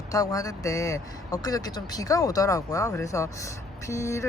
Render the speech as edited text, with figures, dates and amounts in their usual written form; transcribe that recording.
좋다고 하는데 엊그저께 좀 비가 오더라고요. 그래서 비를